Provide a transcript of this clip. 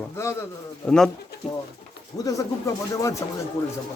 Да. Буде закупка подаватися, буде куриця.